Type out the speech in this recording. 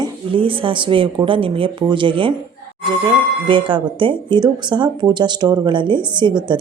ಬಿಳಿ ಸಾಸಿವೆಯು ಕೂಡ ನಿಮಗೆ ಪೂಜೆಗೆ ಬೇಕಾಗುತ್ತೆ. ಇದು ಸಹ ಪೂಜಾ ಸ್ಟೋರ್ಗಳಲ್ಲಿ ಸಿಗುತ್ತದೆ.